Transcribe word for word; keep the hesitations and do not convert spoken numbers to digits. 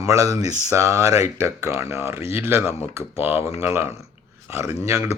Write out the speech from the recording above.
നമ്മളത് നിസ്സാരമായിട്ടൊക്കെ കാണുക, അറിയില്ല നമുക്ക്, പാവങ്ങളാണ്. അറിഞ്ഞങ്ങോട്ട്.